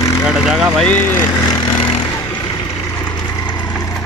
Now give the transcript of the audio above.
जाएगा भाई।